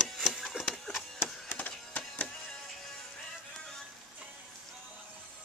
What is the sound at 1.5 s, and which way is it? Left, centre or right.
Music, left.